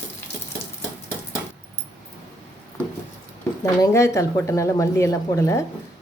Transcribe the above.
நான் வெங்காயத்தாள் போட்டனால மல்லி எல்லாம் போடலை.